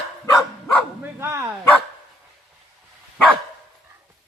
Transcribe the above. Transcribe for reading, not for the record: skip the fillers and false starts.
ผมไม่กล้า